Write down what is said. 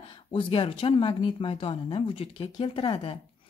o'zgaruvchan magnit maydonini vujudga keltiradi.